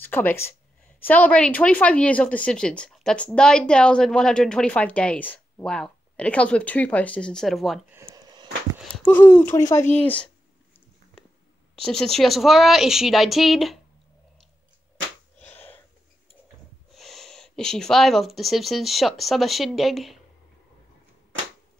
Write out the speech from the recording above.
Comics. Celebrating 25 years of The Simpsons. That's 9,125 days. Wow. And it comes with two posters instead of one. Woohoo! 25 years. Simpsons Treehouse of Horror, issue 19. Issue 5 of The Simpsons Summer Shindig.